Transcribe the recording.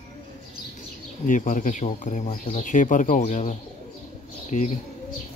ये पर का शौक करें माशाल्लाह, 6 पर का हो गया था, ठीक है।